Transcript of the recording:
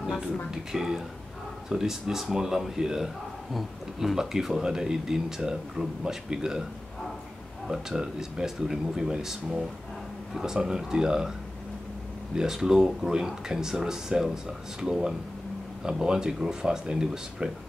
Due to decay. So this small lump here, lucky for her that it didn't grow much bigger, but it's best to remove it when it's small, because sometimes they are slow growing cancerous cells, slow one, but once they grow fast, then they will spread.